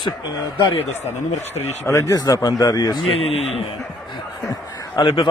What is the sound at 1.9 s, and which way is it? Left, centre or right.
Speech, left.